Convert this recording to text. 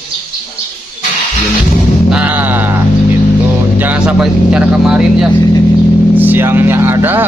Nah, gitu. Jangan sampai cara kemarin ya. Siangnya ada,